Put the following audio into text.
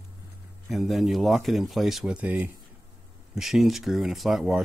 And then you lock it in place with a machine screw and a flat washer.